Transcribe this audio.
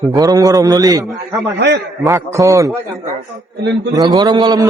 গরম গরম নলি মাখন, পুরো গরম গরম।